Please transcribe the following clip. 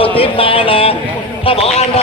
ติดมานะ ถ้าบ่อั้น